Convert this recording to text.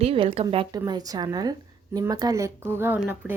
Welcome back to my channel. నిమ్మకాయలు ఎక్కువగా ఉన్నప్పుడు.